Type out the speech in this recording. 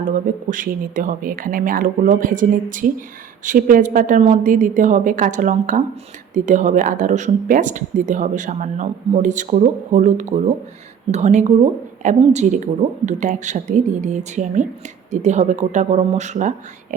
ভালোভাবে কষিয়ে নিতে হবে। এখানে আমি আলুগুলো ভেজে নিচ্ছি। সে পেঁয়াজ বাটার মধ্যেই দিতে হবে কাঁচা লঙ্কা, দিতে হবে আদা রসুন পেস্ট, দিতে হবে সামান্য মরিচ গুঁড়ো, হলুদ গুঁড়ো, ধনে গুঁড়ো এবং জিরে গুঁড়ো, দুটো একসাথেই দিয়ে দিয়েছি আমি। দিতে হবে গোটা গরম মশলা।